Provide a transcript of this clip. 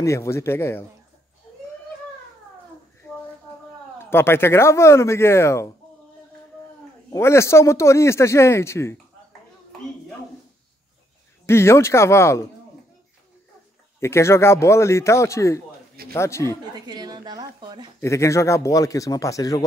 Nervoso e pega ela. Papai tá gravando, Miguel. Olha só o motorista, gente. Peão de cavalo. Ele quer jogar a bola ali, tá, Ti? Tá, Ti? Ele tá querendo andar lá fora. Ele tá querendo jogar a bola aqui. Semana passada ele jogou.